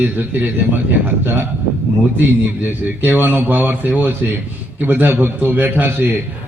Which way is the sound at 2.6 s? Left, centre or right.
Right.